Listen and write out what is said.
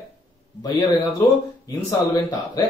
Buyer ಏನಾದ್ರೂ insolvent ಆದ್ರೆ.